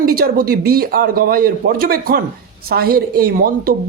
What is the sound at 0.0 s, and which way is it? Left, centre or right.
A man's voice, right.